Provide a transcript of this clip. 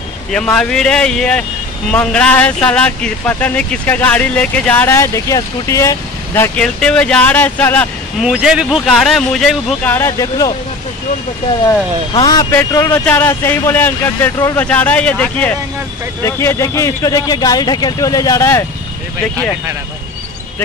ये महावीर है, ये मंगड़ा है साला, पता नहीं किसका गाड़ी लेके जा रहा है। देखिए स्कूटी है, धकेलते हुए जा रहा है साला। मुझे भी भूख आ रहा है, मुझे भी भूख आ रहा है, देख लो। पेट्रोल बचा रहा है। हाँ पेट्रोल बचा रहा है, सही बोले अंकल, पेट्रोल बचा रहा है। ये देखिए देखिए देखिए इसको देखिए, गाड़ी ढकेलते हुए ले जा रहा है। देखिए।